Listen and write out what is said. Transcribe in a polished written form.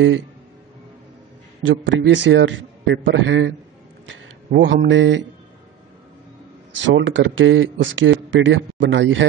जो previous year paper हैं वो हमने सोल्व करके उसकी एक PDF बनाई है।